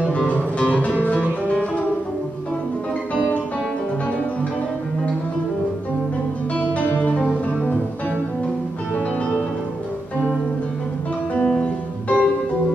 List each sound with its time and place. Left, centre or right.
0.6 s music: left
6.5 s music: left
11.6 s music: left